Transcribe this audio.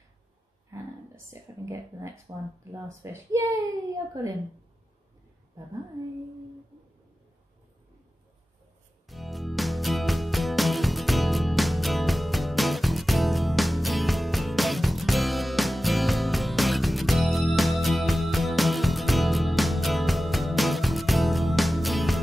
And let's see if I can get the next one, the last fish. Yay, I've got him. Bye-bye.